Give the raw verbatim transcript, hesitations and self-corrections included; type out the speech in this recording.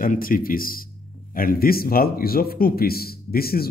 and three piece, and this valve is of two piece. This is